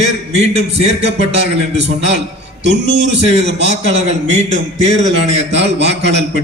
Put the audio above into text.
மீண்டும் சேர்க்கப்பட்டார்கள் என்று சொன்னால் 90% வாக்காளர்கள் மீண்டும் தேர்தல் ஆணையத்தால் வாக்காளர்.